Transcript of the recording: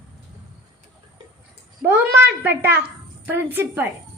ബഹുമാനപ്പെട്ട പ്രിൻസിപ്പൽ.